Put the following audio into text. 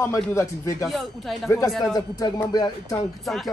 Am I do that in Vegas? Hiyo utaenda kuongea Vegas taanza kutag mambo ya tank.